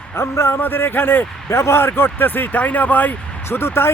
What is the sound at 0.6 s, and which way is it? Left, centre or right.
Speech, left.